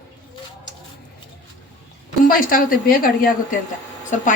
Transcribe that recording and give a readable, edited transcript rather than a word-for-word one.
ತುಂಬ ಇಷ್ಟ ಆಗುತ್ತೆ, ಬೇಗ ಅಡುಗೆ ಆಗುತ್ತೆ ಅಂತ ಸ್ವಲ್ಪ.